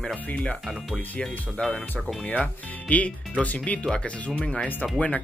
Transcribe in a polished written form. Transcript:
Primera fila a los policías y soldados de nuestra comunidad y los invito a que se sumen a esta buena.